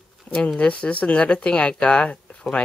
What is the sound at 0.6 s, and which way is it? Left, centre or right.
Speech, left.